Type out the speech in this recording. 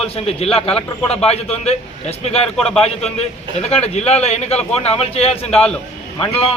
జిల్లా కలెక్టర్ కూడా బాధ్యత ఉంది, ఎస్పీ గారికి కూడా బాధ్యత ఉంది. ఎందుకంటే జిల్లాలో ఎన్నికల కోడ్ని అమలు చేయాల్సింది వాళ్ళు. మండలం.